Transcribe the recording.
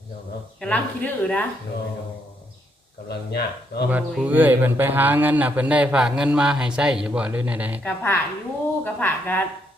น้องเนาะ กำลังขี้ดื้อนะ โดย กำลังยากเนาะ บัดผู้เอื้อยเพิ่นไปหาเงินน่ะเพิ่นได้ฝากเงินมาให้ใช้อยู่บ่หรือแนวใด กะผากอยู่กะผากกะ